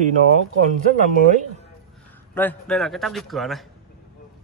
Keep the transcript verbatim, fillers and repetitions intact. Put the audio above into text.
Thì nó còn rất là mới. Đây, đây là cái tắp đi cửa này.